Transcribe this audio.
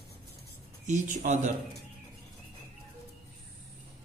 Each other.